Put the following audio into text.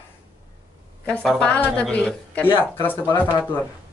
Keras kepala tapi. Kan Iya, keras kepala teratur.